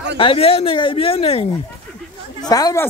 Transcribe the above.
Ahí vienen, ahí vienen. Salva.